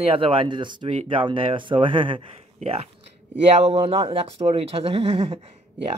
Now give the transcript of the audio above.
The other end of the street down there, so yeah. Yeah, well, we're not next door to each other. Yeah.